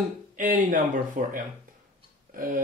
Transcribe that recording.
Any number for n.